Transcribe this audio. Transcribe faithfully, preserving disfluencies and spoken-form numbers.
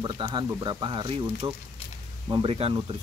Bertahan beberapa hari untuk memberikan nutrisi.